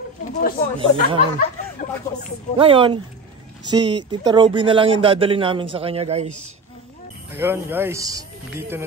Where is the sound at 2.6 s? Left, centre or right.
Right.